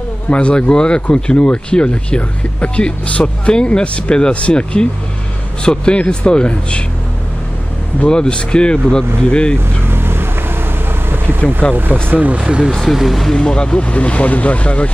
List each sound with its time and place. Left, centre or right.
0.3 s speech: left
8.1 s speech: left
9.8 s boat: right
11.1 s vehicle: right
11.7 s speech: right
12.9 s speech: centre
13.3 s speech: centre; by 14.9 s left